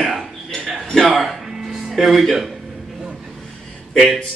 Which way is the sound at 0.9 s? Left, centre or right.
Centre.